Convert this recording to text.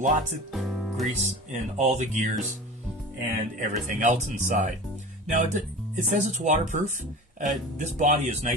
Lots of grease in all the gears and everything else inside. Now, it says it's waterproof. This body is nice.